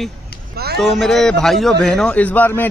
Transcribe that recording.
तो मेरे भाइयों बहनों, इस बार मैं